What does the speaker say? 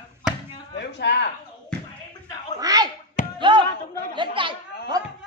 Thiếu xa. Hai. Vô. Lính đây.